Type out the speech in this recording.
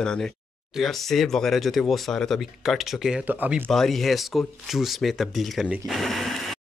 बनाने। तो यार सेब वगैरह जो थे वो सारे तो अभी कट चुके हैं, तो अभी बारी है इसको जूस में तब्दील करने की।